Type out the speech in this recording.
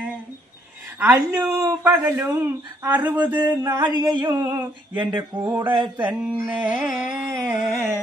അല്ലു പകലും 60 നാഴികയും എന്റെ കൂടെ തന്നെ.